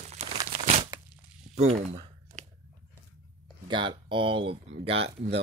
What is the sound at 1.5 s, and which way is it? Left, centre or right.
Speech, right.